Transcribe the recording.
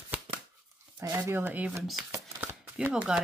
by Abiola Abrams. Beautiful goddess.